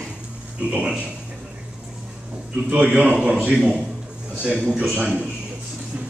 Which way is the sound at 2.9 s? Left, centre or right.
Centre.